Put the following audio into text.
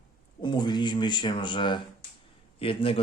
Umówiliśmy się, że jednego